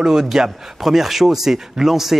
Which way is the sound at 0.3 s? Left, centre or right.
Centre.